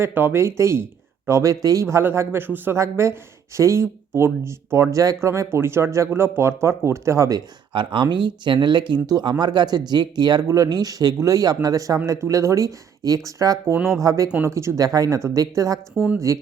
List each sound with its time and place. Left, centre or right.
0.0 s speech: right
1.3 s speech: right
2.0 s speech: right
2.7 s speech: right
8.1 s speech: right
9.0 s speech: right
9.4 s speech: right
10.5 s speech: right
12.2 s speech: right
14.4 s speech: right